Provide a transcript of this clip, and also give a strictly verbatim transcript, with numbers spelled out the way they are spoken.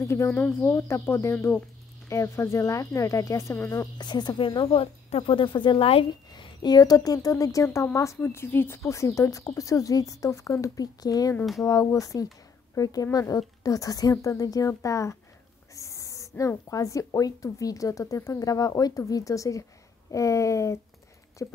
Que vem eu não vou tá podendo é, fazer live. Na verdade, essa semana, sexta-feira eu não vou tá podendo fazer live. E eu tô tentando adiantar o máximo de vídeos possível. Então, desculpa se os vídeos estão ficando pequenos ou algo assim. Porque, mano, eu, eu tô tentando adiantar. Não, quase oito vídeos. Eu tô tentando gravar oito vídeos, ou seja, é... Tipo,